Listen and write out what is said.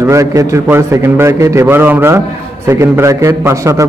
ব্র্যাকেটের পরে second bracket, এবারও আমরা সেকেন্ড ব্র্যাকেট 5 সাতা।